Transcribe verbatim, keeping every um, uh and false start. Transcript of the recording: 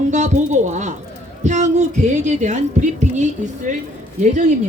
경과 보고와 향후 계획에 대한 브리핑이 있을 예정입니다.